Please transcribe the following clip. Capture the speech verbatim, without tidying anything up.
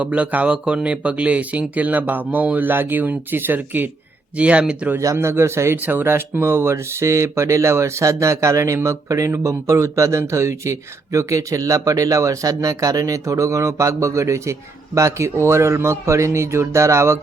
મબલખ આવકોને પગલે સિંગતેલના ભાવમાં લાગી ઊંચી સર્કિટ. જી હા મિત્રો, જામનગર સહિત સૌરાષ્ટ્રમાં વર્ષે પડેલા વરસાદના કારણે મગફળીનું બમ્પર ઉત્પાદન થયું છે. જોકે છેલ્લા પડેલા વરસાદના કારણે થોડો ઘણો પાક બગડ્યો છે, બાકી ઓવરઓલ મગફળીની જોરદાર આવક.